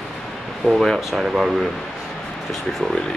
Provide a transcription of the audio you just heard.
Hallway outside of our room just before we leave.